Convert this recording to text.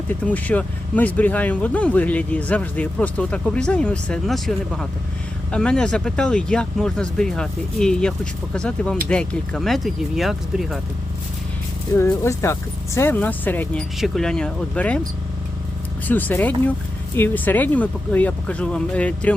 Тому що ми зберігаємо в одному вигляді завжди, просто отак обрізаємо і все, у нас його небагато. А мене запитали, як можна зберігати. І я хочу показати вам декілька методів, як зберігати. Ось так, це в нас середнє. Ще коляня отберемо всю середню. І середню я покажу вам трьома.